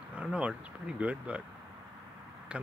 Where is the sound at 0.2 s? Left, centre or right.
Centre.